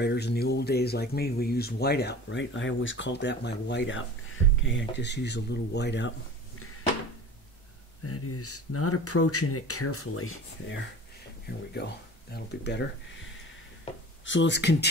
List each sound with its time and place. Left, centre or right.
0.0 s speech: left
8.0 s speech: left
12.3 s speech: left
14.2 s speech: left